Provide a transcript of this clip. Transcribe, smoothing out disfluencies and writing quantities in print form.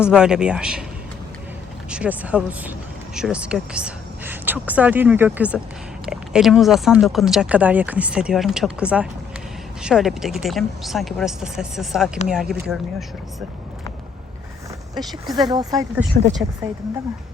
Böyle bir yer. Şurası havuz. Şurası gökyüzü. Çok güzel değil mi gökyüzü? Elimi uzatsam dokunacak kadar yakın hissediyorum. Çok güzel. Şöyle bir de gidelim. Sanki burası da sessiz, sakin bir yer gibi görünüyor şurası. Işık güzel olsaydı da şurada çekseydim, değil mi?